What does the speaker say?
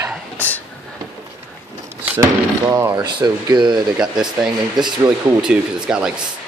So far, so good. I got this thing, and this is really cool too because it's got like